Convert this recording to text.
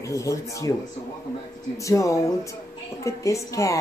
He hates you. Don't look at this cat.